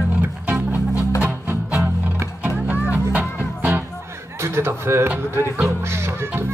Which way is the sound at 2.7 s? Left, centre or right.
Right.